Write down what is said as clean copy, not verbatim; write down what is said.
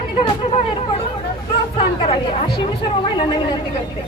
घराच्या बाहेर पडून प्रोत्साहन करावे अशी मी सर्व महिलांना विनंती करते.